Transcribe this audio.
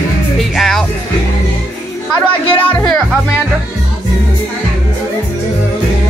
He out. How do I get out of here, Amanda?